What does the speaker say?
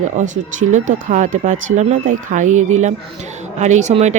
ওষুধ ছিল তো খাওয়াতে পারছিলাম না, তাই খাইয়ে দিলাম। আর এই সময়টা।